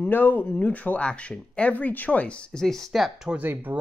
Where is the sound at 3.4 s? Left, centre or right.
Right.